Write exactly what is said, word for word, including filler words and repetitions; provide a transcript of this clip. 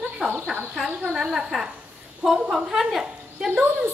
สักสองสามครั้งเท่านั้นแหละค่ะ ผมของท่านเนี่ยจะนุ่ม